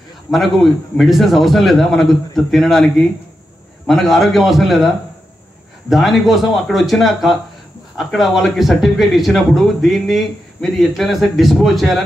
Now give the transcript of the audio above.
మనకు మెడిసిన్స్ అవసరం లేదా? మనకు తినడానికి మనకు ఆరోగ్యం అవసరం లేదా? దానికోసం అక్కడ వచ్చిన అక్కడ వాళ్ళకి సర్టిఫికేట్ ఇచ్చినప్పుడు దీన్ని మీరు ఎట్లయినా సరే డిస్పోజ్ చేయాలని.